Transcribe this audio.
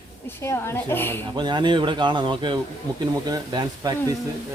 വിഷയമാണ്. അപ്പോൾ ഞാൻ ഇവിടെ കാണാം, നമുക്ക് മുക്കിന് മുക്കിന് ഡാൻസ് പ്രാക്ടീസ്.